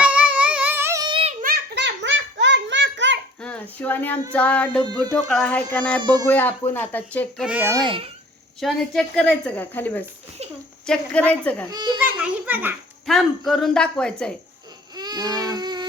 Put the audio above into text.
हा, शिवानी आमचा डब्बू ठोकळा आहे का नाही बघूया आपण आता, चेक करूया. होय शिवानी, चेक करायचं का? खाली बस. चेक करायचं का? ही बघा, ही बघा. थांब, करून दाखवायचंय.